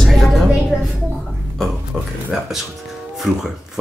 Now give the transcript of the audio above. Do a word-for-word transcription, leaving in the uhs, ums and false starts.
Ja, dat Zei je dat nou? deden we vroeger. Oh, oké. Ja, is goed. Vroeger.